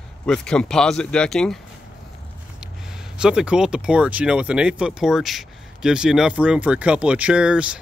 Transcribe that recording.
with composite decking. Something cool at the porch, you know, with an 8-foot porch, gives you enough room for a couple of chairs.